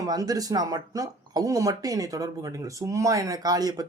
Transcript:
வந்துருச்சுன்னா மட்டும் அவங்க மட்டும் என்னை தொடர்பு கொண்டுங்க. சும்மா என்னை காளியை பற்றி.